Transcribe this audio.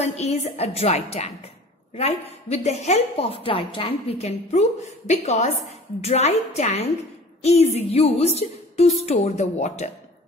One is a dry tank, right? With the help of dry tank we can prove, because dry tank is used to store the water.